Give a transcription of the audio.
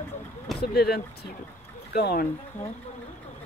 Och så blir det en garn. Ja.